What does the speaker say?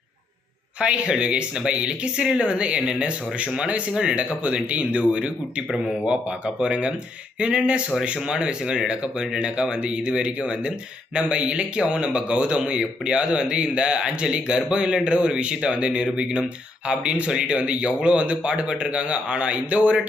Hi hello guys, நம்ம இலக்கிய சீரியலில் வந்து என்னென்ன சுவாரஸ்யமான விஷயங்கள் நடக்க போகுதுன்ட்டு இந்த ஒரு குட்டி ப்ரமோவாக பார்க்க போகிறோங்க. என்னென்ன சுவாரஸ்யமான விஷயங்கள் நடக்க போகுதுன்னாக்கா வந்து இது வரைக்கும் வந்து நம்ம இலக்கியாவும் நம்ம கௌதமும் எப்படியாவது வந்து இந்த அஞ்சலி கர்ப்பம் இல்லைன்ற ஒரு விஷயத்த வந்து நிரூபிக்கணும் அப்படின்னு சொல்லிட்டு வந்து எவ்வளோ வந்து பாடுபட்டிருக்காங்க. ஆனால் இந்த ஒரு